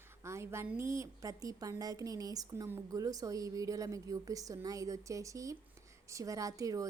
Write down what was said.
ఇవన్నీ ప్రతి పండగకి నేను వేసుకున్న ముగ్గులు. సో ఈ వీడియోలో మీకు చూపిస్తున్నా. ఇది వచ్చేసి శివరాత్రి రోజు.